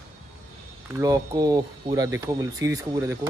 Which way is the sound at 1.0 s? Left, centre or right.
Centre.